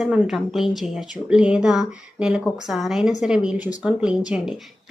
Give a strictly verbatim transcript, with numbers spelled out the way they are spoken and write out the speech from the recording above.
మనం drum clean చేయొచ్చు, లేదా నెలకు ఒకసారైనా సరే వీలు చూసుకొని క్లీన్ చేయండి.